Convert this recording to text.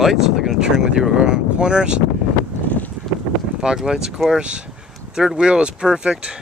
Lights, so they're going to turn with you around corners. Fog lights, of course. Third wheel is perfect.